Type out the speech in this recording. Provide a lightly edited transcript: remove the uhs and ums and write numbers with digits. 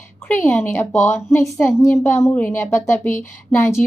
ခရစ်ယာန်တွေအပေါ်နှိပ်စက်ညှဉ်းပန်းမှုတွေနဲ့ပတ်သက်ပြီးနိုင်ဂျီ